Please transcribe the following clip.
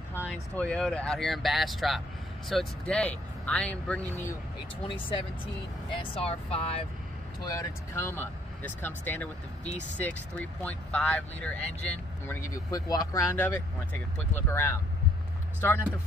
Hines Toyota out here in Bastrop. So today, I am bringing you a 2017 SR5 Toyota Tacoma. This comes standard with the V6 3.5 liter engine. I'm gonna give you a quick walk around of it. We're gonna take a quick look around. Starting at the